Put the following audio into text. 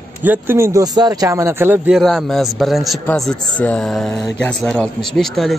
7000 do'stlar, kamini qilib beramiz. Birinchi pozitsiya, gazlari 65 talik.